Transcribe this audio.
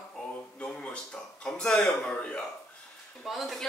너무 멋있다. 감사해요, 마리아. 많은 댓글.